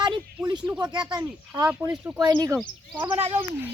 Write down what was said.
Police નું કોઈ કહેતા નહીં. હા, પોલીસ નું કોઈ નહીં કહું. મને.